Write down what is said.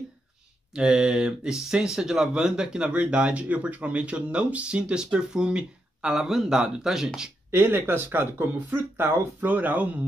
Essência de lavanda, que na verdade eu particularmente eu não sinto esse perfume alavandado, tá, gente? Ele é classificado como frutal, floral,